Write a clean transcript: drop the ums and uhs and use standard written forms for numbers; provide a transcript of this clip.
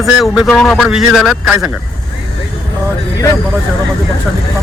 उमेदवार म्हणून आपण विजयी झालात, काय सांगाल? जे काही अंबरनाथ शहरामध्ये पक्षाने काम.